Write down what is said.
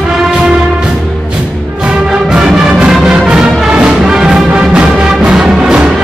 (no speech)